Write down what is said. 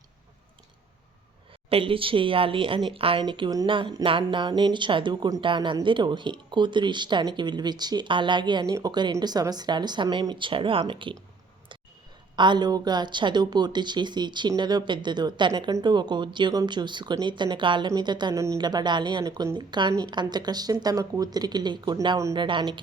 పెళ్లి చేయాలి అని ఆయనకి ఉన్నా, నాన్నా నేను చదువుకుంటానంది రోహి. కూతురు ఇష్టానికి విలువిచ్చి అలాగే అని ఒక 2 సంవత్సరాలు సమయం ఇచ్చాడు ఆమెకి. ఆలోగా చదువు పూర్తి చేసి చిన్నదో పెద్దదో తనకంటూ ఒక ఉద్యోగం చూసుకుని తన కాళ్ళ మీద తను నిలబడాలి అనుకుంది. కానీ అంత కష్టం తమ కూతురికి లేకుండా ఉండడానికి.